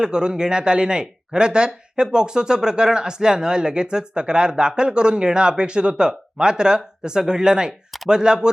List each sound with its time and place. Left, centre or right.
0.0 s speech: centre